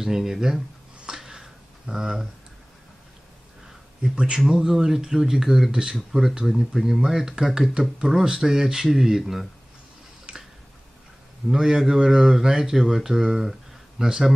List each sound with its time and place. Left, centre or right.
0.0 s speech: centre
1.0 s a sound: centre
4.1 s speech: centre
6.4 s speech: centre
10.3 s a sound: right
11.5 s speech: centre